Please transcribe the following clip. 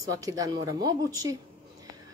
Svaki dan moram obući.